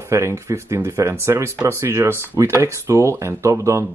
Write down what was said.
Offering 15 different service procedures with Xtool and Topdon.